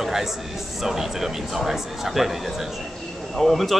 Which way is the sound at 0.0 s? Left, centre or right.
Centre.